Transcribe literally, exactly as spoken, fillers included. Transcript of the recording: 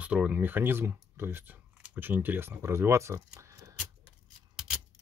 Устроен механизм, то есть очень интересно поразвиваться.